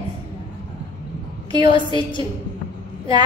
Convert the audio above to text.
Kiyoshi